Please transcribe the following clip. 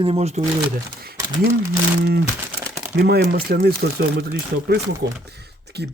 Не можете уявити. Він не має маслянистого цього металічного присмаку. Такий.